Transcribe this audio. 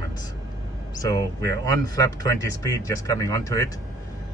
So we're on flap 20 speed, just coming onto it.